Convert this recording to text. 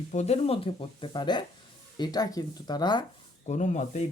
বিপদের মধ্যে পড়তে পারে, এটা কিন্তু তারা কোনো মতেই।